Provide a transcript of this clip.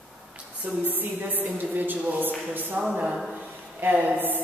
So we see this individual's persona as